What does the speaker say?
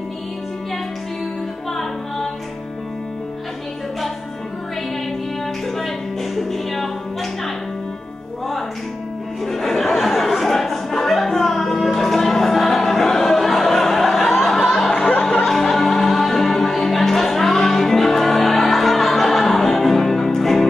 Need to get to the bottom of. I think the bus is a great idea, but, you know, let's not run. Let's not run. Let's not run.